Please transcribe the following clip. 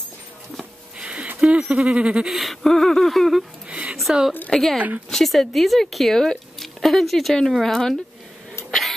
So, again, she said, these are cute. And then she turned them around.